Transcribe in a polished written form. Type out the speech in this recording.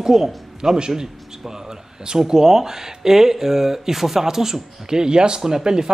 Courant. Non, mais je te le dis, c'est pas, voilà. Elles sont au courant et il faut faire attention. Okay, il y a ce qu'on appelle les